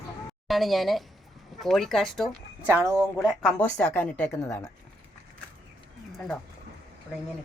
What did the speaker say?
ആണ് ഞാൻ കോഴിക്കാഷ്ടവും ചാണകവും കൂടെ കമ്പോസ്റ്റ് ആക്കാൻ ഇട്ടേക്കുന്നതാണ്. കണ്ടോ, ഇവിടെ ഇങ്ങനെ.